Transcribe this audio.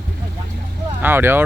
อ้าวเดี๋ยว